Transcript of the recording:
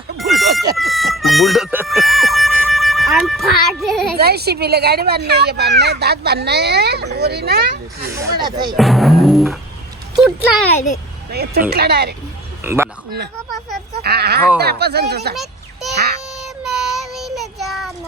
Bulldozer. आणि फाटले. जाय शिबीला गाडी बांधणे, हे बांधणार, दात बांधणार पोरी ना उघडाच आहे. तुटला आहे. तुटला डायरेक्ट. हा. हो. पसंत. हा. मेरी.